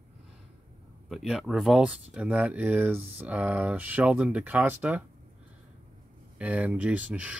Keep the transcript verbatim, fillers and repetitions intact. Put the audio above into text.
But yeah, Revulsed, and that is uh, Sheldon DaCosta and Jason.